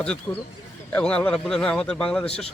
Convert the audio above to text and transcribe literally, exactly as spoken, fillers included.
হেফাজত করুক এবং আল্লাহ রাব্বুল আলামিন আমাদের বাংলাদেশের।